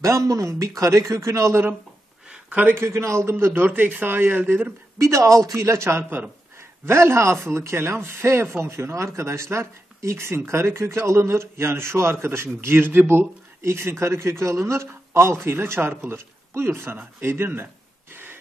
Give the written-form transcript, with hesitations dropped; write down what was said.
Ben bunun bir karekökünü alırım. Karekökünü aldığımda 4 eksi a'yı elde ederim. Bir de 6 ile çarparım. Velhasılı kelam f fonksiyonu arkadaşlar x'in karekökü alınır. Yani şu arkadaşın girdi bu. X'in karekökü alınır. 6 ile çarpılır. Buyur sana Edirne.